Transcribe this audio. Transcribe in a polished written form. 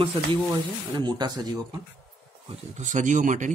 સજીવો હોય છે અને મોટા સજીવો પણ હોય છે. તો સજીવો માટેની.